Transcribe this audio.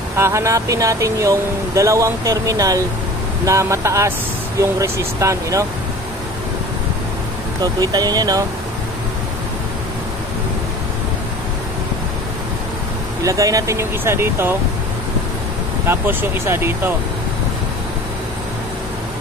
Hahanapin natin yung dalawang terminal na mataas yung resistance, you know? So, kita nyo yan, no? Ilagay natin yung isa dito, tapos yung isa dito.